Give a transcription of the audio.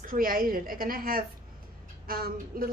Created are going to have little